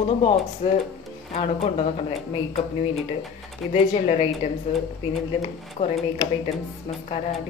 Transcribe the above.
3 box ആണ് കൊണ്ടുവന്നിരിക്കുന്നത് മേക്കപ്പിന് വേണ്ടിയിട്ട്. ഇത് ജ്വല്ലറി ഐറ്റംസ്, പിന്നെ ഇതിലും കുറേ makeup items, mascara.